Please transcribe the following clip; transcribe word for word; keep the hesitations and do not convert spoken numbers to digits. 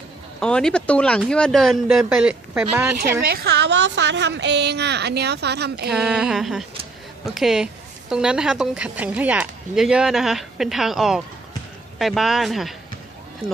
อ๋อ นี่ประตูหลังที่ว่าเดินเดินไปไปบ้านใช่ไหม เห็นไหมคะว่าฟ้าทำเองอ่ะ อันเนี้ยฟ้าทำเอง ค่ะค่ะค่ะโอเค ตรงนั้นนะคะ ตรงถังขยะเยอะๆนะคะ เป็นทางออกไปบ้านค่ะ